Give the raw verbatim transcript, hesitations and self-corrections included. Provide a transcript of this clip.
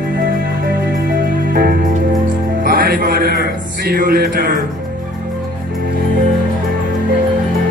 Bye, Father. See you later.